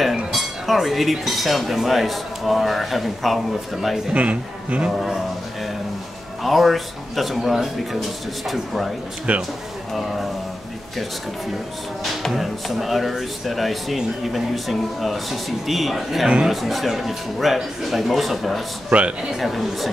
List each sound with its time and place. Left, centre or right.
0.3 s speech: centre
4.1 s speech: right
4.9 s speech: centre
6.4 s speech: centre
9.3 s speech: right
9.9 s speech: centre
12.0 s speech: centre
18.9 s speech: right
19.4 s speech: centre